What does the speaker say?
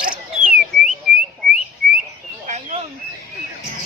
Tanggung.